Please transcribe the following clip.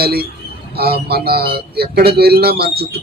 మన ఎక్కడికి వెళ్ళినా మన చుట్టూ.